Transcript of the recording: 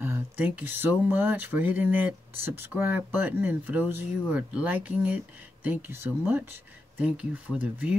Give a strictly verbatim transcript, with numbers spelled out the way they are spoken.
Uh, thank you so much for hitting that subscribe button, and for those of you who are liking it, thank you so much. Thank you for the view.